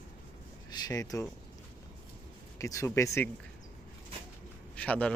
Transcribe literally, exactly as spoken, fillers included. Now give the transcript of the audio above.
সেহেতু কিছু বেসিক সাধারণ।